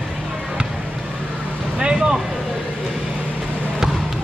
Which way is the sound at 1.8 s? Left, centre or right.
Centre.